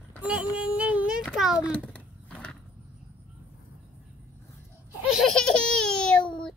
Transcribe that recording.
นี่ชม